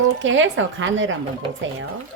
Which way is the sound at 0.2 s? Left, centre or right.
Right.